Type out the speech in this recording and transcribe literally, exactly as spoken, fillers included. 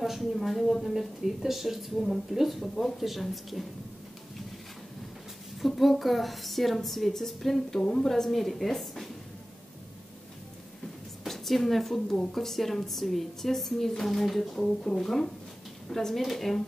Ваше внимание, лот номер три, T-shirts Woman Plus, футболки женские. Футболка в сером цвете с принтом в размере S. Спортивная футболка в сером цвете, снизу она идет полукругом, в размере М.